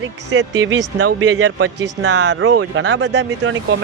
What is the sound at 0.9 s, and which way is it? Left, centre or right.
Speech, right.